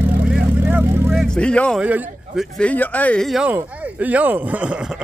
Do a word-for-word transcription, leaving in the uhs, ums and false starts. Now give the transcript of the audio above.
Whenever you ready. See, he young. He, see, he, hey, he young. He young.